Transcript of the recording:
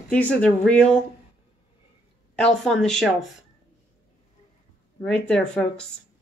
These are the real Elf on the Shelf. Right there, folks.